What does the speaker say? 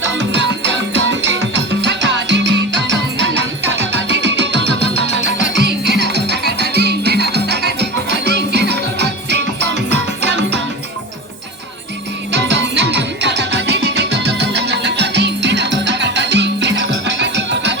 (no speech)